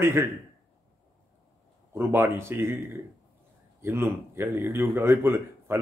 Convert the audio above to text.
குர்பானி செய்கிறீர்கள். இன்னும் ஏழை எளியோர்கள் அதே போல.